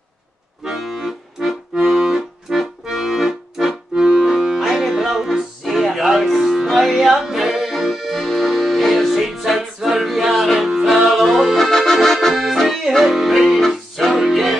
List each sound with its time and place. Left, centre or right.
0.7 s accordion: centre
3.9 s accordion: centre
4.3 s music: centre
11.5 s accordion: centre
12.4 s accordion: centre
12.9 s music: centre